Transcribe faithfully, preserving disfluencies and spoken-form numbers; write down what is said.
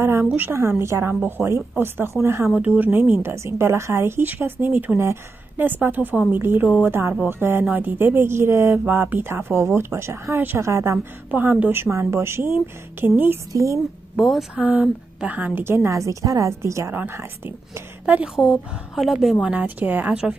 هم گوشت همدیگرم بخوریم، استخون همو دور نمیندازیم. بالاخره هیچ کس نمی‌تونه نسبت و فامیلی رو در واقع نادیده بگیره و بی تفاوت باشه. هر چقدرم با هم دشمن باشیم که نیستیم، باز هم به همدیگه نزدیکتر از دیگران هستیم. ولی خب حالا بماند که اطراف.